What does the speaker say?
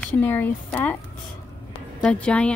Stationery set. The giant